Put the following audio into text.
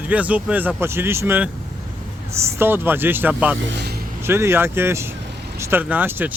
Dwie zupy zapłaciliśmy 120 batów, czyli jakieś 14,